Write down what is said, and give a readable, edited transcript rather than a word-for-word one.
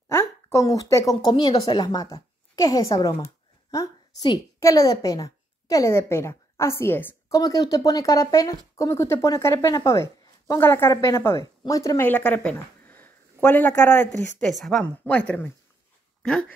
¿Ah? Con usted, comiéndose las matas. ¿Qué es esa broma? ¿Ah? Sí, que le dé pena, que le dé pena. Así es. ¿Cómo es que usted pone cara de pena? ¿Cómo es que usted pone cara de pena para ver? Ponga la cara de pena para ver. Muéstreme ahí la cara de pena. ¿Cuál es la cara de tristeza? Vamos, muéstreme. ¿Ah?